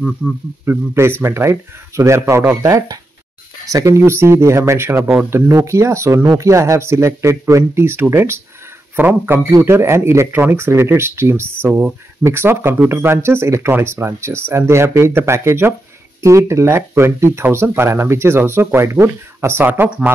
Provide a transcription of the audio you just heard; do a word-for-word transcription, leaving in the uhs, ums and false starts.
placement, right? So they are proud of that. Second, you see they have mentioned about the Nokia. So Nokia have selected twenty students from computer and electronics related streams. So mix of computer branches, electronics branches, and they have paid the package of eight lakh twenty thousand per annum, which is also quite good, a sort of